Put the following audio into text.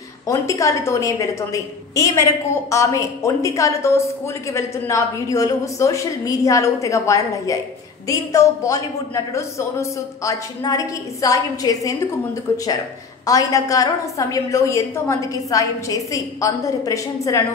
ఒంటికాలుతోనే వెళుతుంది. ఈ మేరకు ఆమె ఒంటికాలుతో స్కూలుకి వెళుతున్న వీడియోలు సోషల్ మీడియాలో తెగ వైరల్ అయ్యాయి. దీంతో బాలీవుడ్ నటుడు సోనూ సూద్ ఆ చిన్నారికి సాయం చేసేందుకు ముందుకొచ్చారు. ఆయన కరోనా సమయంలో ఎంతో మందికి సాయం చేసి అందరి ప్రశంసలను